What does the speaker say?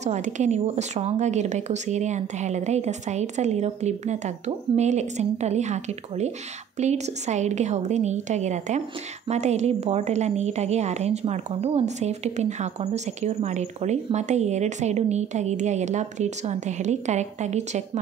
So ಅದಕ್ಕೆ ನೀವು ಸ್ಟ್ರಾಂಗಾಗಿರಬೇಕು ಸೀರೆ ಅಂತ ಹೇಳಿದ್ರೆ ಈಗ ಸೈಡ್ಸಲ್ಲಿರೋ ಕ್ಲಿಪ್ನ ತೆಗೆದು ಮೇಲೆ ಸೆಂಟ್ರಲ್ಲಿ ಹಾಕಿಟ್ಕೊಳ್ಳಿ. ಪ್ಲೀಟ್ಸ್ ಸೈಡ್ಗೆ ಹೋಗದೆ ನೀಟಾಗಿರತ್ತೆ. ಮತ್ತು ಇಲ್ಲಿ ಬಾರ್ಡ್ರೆಲ್ಲ ನೀಟಾಗಿ ಅರೇಂಜ್ ಮಾಡಿಕೊಂಡು ಒಂದು ಸೇಫ್ಟಿ ಪಿನ್ ಹಾಕ್ಕೊಂಡು ಸೆಕ್ಯೂರ್ ಮಾಡಿ ಇಟ್ಕೊಳ್ಳಿ. ಮತ್ತು ಎರಡು ಸೈಡು ನೀಟಾಗಿದೆಯಾ ಎಲ್ಲ ಪ್ಲೀಟ್ಸು ಅಂತ ಹೇಳಿ ಕರೆಕ್ಟಾಗಿ ಚೆಕ್.